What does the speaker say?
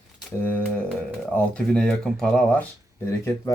6000'e yakın para var. Bereket ver.